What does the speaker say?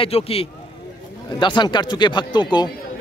जो कि दर्शन कर चुके भक्तों को।